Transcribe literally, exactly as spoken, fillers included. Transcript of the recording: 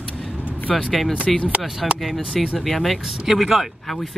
First game of the season, first home game of the season at the Amex. Here we go. How are we feeling?